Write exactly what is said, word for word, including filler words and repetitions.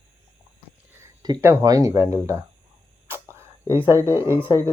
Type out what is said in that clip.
ঠিকঠাক হয়নি প্যান্ডেলটা। এই সাইডে এই সাইডে।